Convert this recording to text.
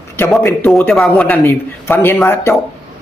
จะบ่เป็นตัว แต่ว่างวดนั้นนี่ฝันเห็นว่าเจ้า